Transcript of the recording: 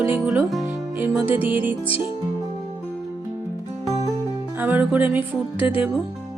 কলিগুলো এর মধ্যে দিয়ে দিচ্ছি। আবারও করে আমি ফুটতে দেব।